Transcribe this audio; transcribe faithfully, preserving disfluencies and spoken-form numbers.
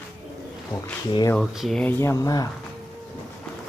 โอเค โอเค เยี่ยมมาก